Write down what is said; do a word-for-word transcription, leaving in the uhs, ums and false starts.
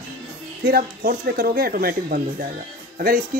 फिर आप फोर्थ पे करोगे ऑटोमेटिक बंद हो जाएगा। अगर इसकी।